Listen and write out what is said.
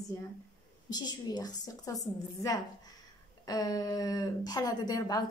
مزيان، ماشي شوية، خص يقتصد بزاف. بحال هذا داير 4.